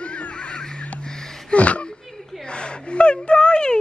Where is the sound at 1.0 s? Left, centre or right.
Centre.